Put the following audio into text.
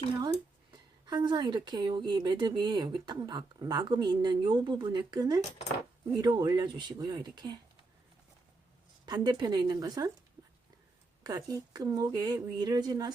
보시면 항상 이렇게 여기 매듭이 여기 딱 막음이 있는 요 부분의 끈을 위로 올려주시고요. 이렇게 반대편에 있는 것은 그러니까 이 끈목의 위를 지나서.